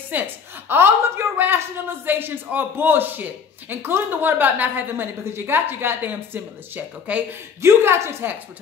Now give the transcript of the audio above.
Sense. All of your rationalizations are bullshit, including the one about not having money, because you got your goddamn stimulus check, okay? You got your tax return.